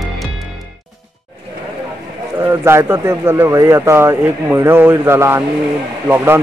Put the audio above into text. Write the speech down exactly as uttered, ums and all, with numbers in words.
जायतो तेंप जाले भाई, आतां एक म्हयनो वयर जाला आमी लॉकडावन.